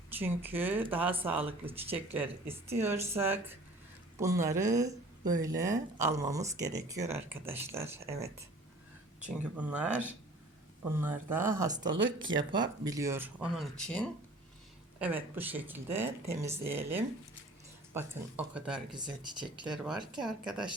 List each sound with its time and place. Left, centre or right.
0.1 s speech: centre
2.5 s speech: centre
2.8 s speech: centre
9.3 s speech: centre